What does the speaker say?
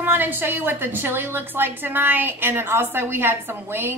Come on and show you what the chili looks like tonight. And then also we had some wings.